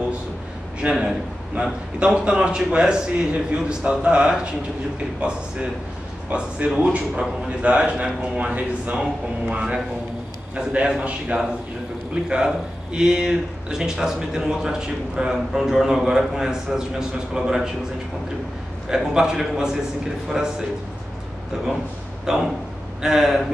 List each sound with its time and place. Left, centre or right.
0.7 s a man's voice: centre
12.9 s speech: centre
18.9 s speech: centre
22.2 s speech: centre